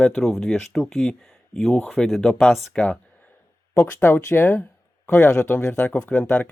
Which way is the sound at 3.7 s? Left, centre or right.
Left.